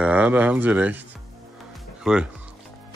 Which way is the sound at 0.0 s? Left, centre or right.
Centre.